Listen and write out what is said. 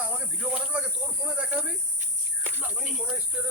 আমাকে ভিডিও বানাতে লাগে, তোর ফোনে দেখাবি। ফোনে।